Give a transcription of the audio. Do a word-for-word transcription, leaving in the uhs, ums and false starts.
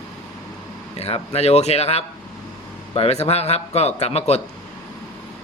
นะครับ น่าจะโอเคแล้วครับ ปล่อยไว้สักพักครับ ก็กลับมากด